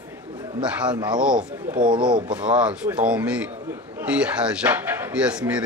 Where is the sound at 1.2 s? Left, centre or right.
Centre.